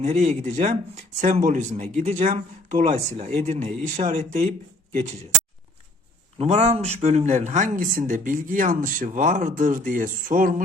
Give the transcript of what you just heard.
Nereye gideceğim? Sembolizme gideceğim. Dolayısıyla Edirne'yi işaretleyip geçeceğiz. Numaralanmış bölümlerin hangisinde bilgi yanlışı vardır diye sormuş.